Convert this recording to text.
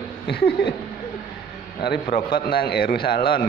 Mari berobat nang Heru Salon.